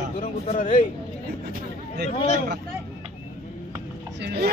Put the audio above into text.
దూరం కూర్చోరా రేయ్.